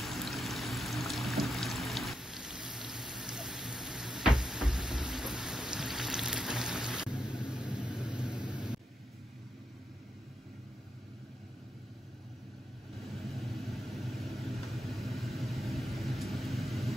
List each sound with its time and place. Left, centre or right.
0.0 s pour: centre
12.9 s vehicle: centre